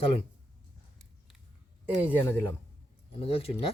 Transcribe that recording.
চালুন। এই যে এনে দিলাম। এনে দিলছুন না?